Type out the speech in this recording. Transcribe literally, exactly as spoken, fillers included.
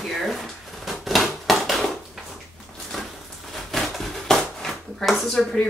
Here. The prices are pretty